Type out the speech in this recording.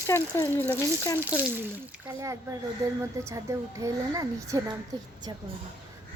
চান করে নিল, মিনি চান করে নিল। শীতকালে একবার রোদের মধ্যে ছাদে উঠে এলে না নিচে নামতে ইচ্ছা করে না।